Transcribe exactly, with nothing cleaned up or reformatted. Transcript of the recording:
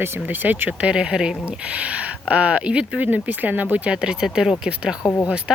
сімдесят чотири гривні. І відповідно після набуття тридцяти років страхового стажу.